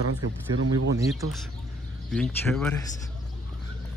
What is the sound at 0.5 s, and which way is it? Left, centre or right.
Speech, right.